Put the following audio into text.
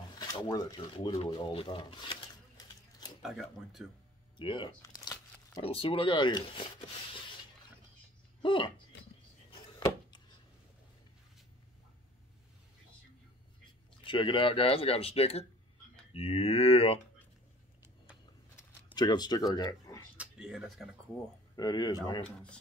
I wear that shirt literally all the time. I got one too. Yeah. All right, let's see what I got here. Huh. Check it out, guys. I got a sticker. Yeah. Check out the sticker I got. Yeah, that's kind of cool. That is, man.